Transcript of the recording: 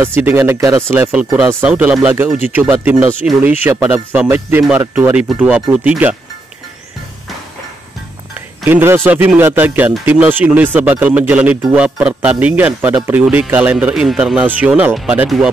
Dengan negara selevel Curaçao dalam laga uji coba Timnas Indonesia pada FIFA Matchday Maret 2023. Indra Sjafri mengatakan Timnas Indonesia bakal menjalani dua pertandingan pada periode kalender internasional pada